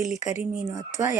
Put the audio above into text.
ಇಲ್ಲಿ ಕರಿಮೀನು ಅಥವಾ.